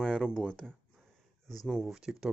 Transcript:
Роботи. Знову в TikTok.